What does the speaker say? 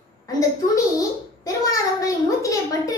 அந்த துணி பெருமானார் அவர்களின் முகத்திலே பட்டு.